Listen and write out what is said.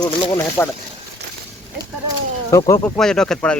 सोडू नको, नाही पडत. हो हो हो, माझ्या डोक्यात पडायला.